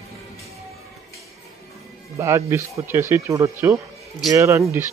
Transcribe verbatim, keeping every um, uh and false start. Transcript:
Back disc వచ్చేసి చూడొచ్చు, gear and disc.